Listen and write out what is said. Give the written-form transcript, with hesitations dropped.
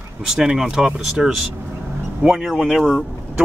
I'm standing on top of the stairs one year when they were